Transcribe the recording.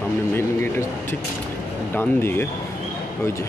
সামনে মেন গেটের ঠিক ডান দিকে ওই যে।